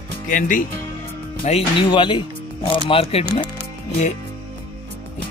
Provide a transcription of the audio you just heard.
Candy नई new वाली और मार्केट में ये।